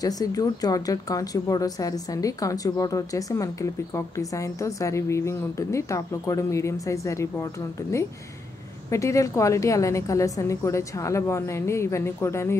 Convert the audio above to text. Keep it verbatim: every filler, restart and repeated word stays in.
వచ్చేసి jute georgette Kanchi border saris అండి. Kanchi border వచ్చేసి మనకి పికాక్ డిజైన్తో జరీ వీవింగ్ ఉంటుంది. టాప్లో కూడా medium size zari border ఉంటుంది. మెటీరియల్ క్వాలిటీ అలానే కలర్స్ అన్నీ కూడా చాలా బాగున్నాయండి. ఇవన్నీ కూడా.